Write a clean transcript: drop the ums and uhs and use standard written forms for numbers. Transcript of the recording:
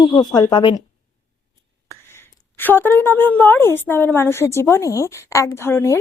শুভ ফল পাবেন। 17ই November S নামের মানুষের জীবনে এক ধরনের